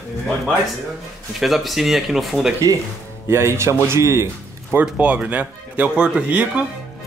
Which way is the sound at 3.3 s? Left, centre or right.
Right.